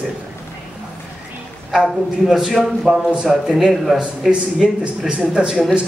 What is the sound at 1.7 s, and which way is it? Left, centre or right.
A man's voice, centre.